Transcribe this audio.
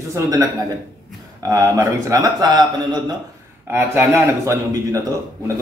Susunod na natin agad. Maraming salamat sa panonood, no? At sana nagustuhan niyo yung video na to. Kung